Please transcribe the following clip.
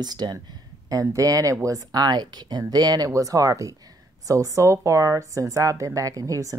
Houston, and then it was Ike, and then it was Harvey. So far, since I've been back in Houston,